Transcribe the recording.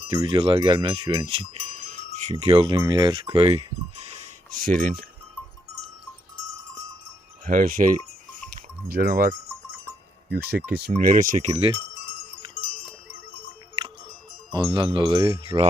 Videolar gelmez şu an için. Çünkü olduğum yer köy, serin. Her şey canavar yüksek kesimlere çekildi. Ondan dolayı rahat.